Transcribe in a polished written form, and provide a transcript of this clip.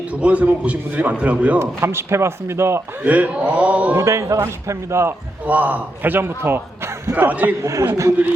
두 번, 세 번 보신 분들이 많더라고요. 30회 봤습니다. 예. 무대 인사 30회입니다. 와. 대전부터. 그러니까 아직 못 보신 분들이.